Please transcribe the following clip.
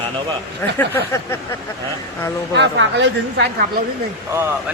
านแล้วป่ะ ลง ฝากอะไรถึงแฟนคลับเรานิดนึง ก็วัน